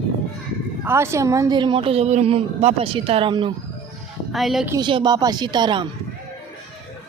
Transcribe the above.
આ છે મંદિર મોટું જબરું બાપા સીતારામનું. અહીં લખ્યું છે બાપા સીતારામ.